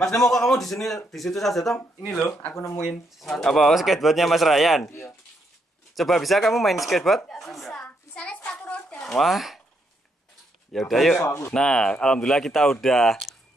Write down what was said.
Mas Nemo, kok kamu di sini, di situ saja, Tom? Ini loh, aku nemuin sesuatu. Apa skateboardnya Mas Ryan? Iya. Coba bisa kamu main skateboard? Gak bisa. Di sana sepatu roda. Wah. Ya udah yuk. Nah, alhamdulillah kita udah.